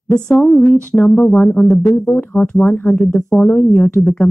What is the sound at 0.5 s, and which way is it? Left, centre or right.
Speech, centre.